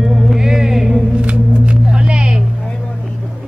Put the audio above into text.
Ole.